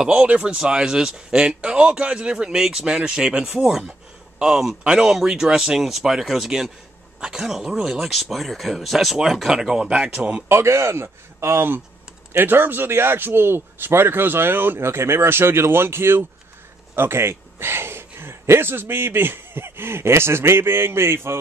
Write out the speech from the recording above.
Of all different sizes and all kinds of different makes, manner, shape, and form. I know I'm redressing Spydercos again. I kind of really like Spydercos. That's why I'm kind of going back to them again. In terms of the actual Spydercos I own, okay, maybe I showed you the 1Q. Okay. This is me being me, folks.